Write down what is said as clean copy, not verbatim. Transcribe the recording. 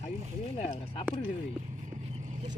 সাফ করে দিবি।